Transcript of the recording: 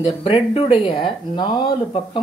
இந்த பிரெட்டுடைய 4 பக்கம்.